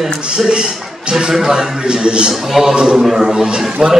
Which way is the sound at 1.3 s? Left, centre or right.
Centre.